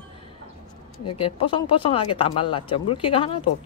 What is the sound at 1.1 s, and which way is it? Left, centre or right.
Speech, centre.